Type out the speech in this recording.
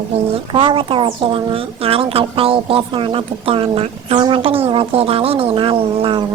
இருப்பீங்க. கோபத்தை வச்சுக்கோங்க. யாரையும் கடுப்பாகி பேச வேண்டாம், திட்ட வேண்டாம். அதை மட்டும் நீங்கள் வச்சுக்கிட்டாலே இன்னைக்கு நாள் நல்லா இருக்கும்.